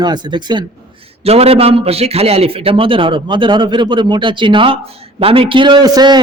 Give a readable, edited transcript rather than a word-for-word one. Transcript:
আছে, দেখছেন? জবরের বাম পাশে খালি আলিফ, এটা মদের হরফ, মদের হরফের উপরে মোটা চিহ্ন, বামে কি রয়েছে?